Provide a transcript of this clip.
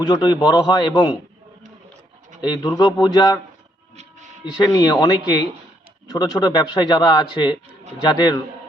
পুজোটি বড় হয় এবং এই দুর্গাপূজার ইসে নিয়ে অনেকেই ছোট ছোট ব্যবসায়ী যারা আছে, যাদের।